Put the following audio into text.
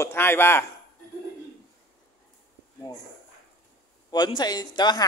2, 3. 1. Huấn chạy cho.